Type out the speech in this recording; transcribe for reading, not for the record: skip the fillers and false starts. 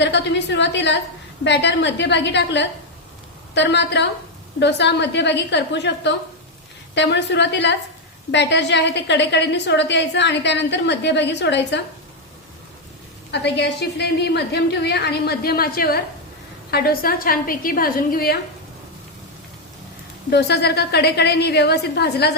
जर का तुम्ही सुरुवातीलाच बॅटर मध्यभागी टाकलं तर मात्र डोसा मध्यभागी करपू शकतो. त्यामुळे सुरुवातीलाच बॅटर जे आहे ते कडेकडेने सोडत यायचं आणि त्यानंतर मध्यभागी सोडायचं. आता गॅसची फ्लेम ही मध्यम ठेवूया आणि मध्यम आचेवर हा डोसा छानपैकी भाजून घेऊया. डोसा जर का कडेकडेने व्यवस्थित भाजला.